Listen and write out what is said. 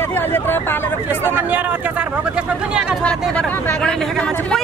यस्तो अन्याय र अत्याचार भएको देशमा दुनियाँका छोरा त्यही भएर पढे लेखेका मान्छे कोही।